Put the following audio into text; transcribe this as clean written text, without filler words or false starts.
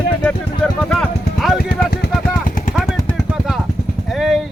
নেতৃবৃন্দের কথা, আলগিবাসীর কথা, হামিদদের কথা। এই।